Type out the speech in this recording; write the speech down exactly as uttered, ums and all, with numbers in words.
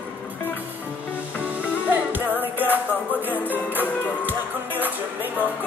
นาฬิกาบอกว่ากันเที่ยงคืนแค่เธอคนเดียวจะไม่มอง